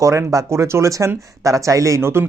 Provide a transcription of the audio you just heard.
করেন বা করে চলেছেন, তারা চাইলেই নতুন।